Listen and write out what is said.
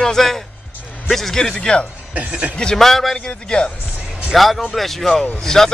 What I'm saying? Bitches, get it together. Get your mind right and get it together. God gonna bless you hoes. Shouts.